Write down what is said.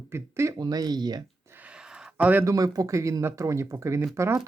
Піти у неї є. Але я думаю, поки він на троні, поки він імператор,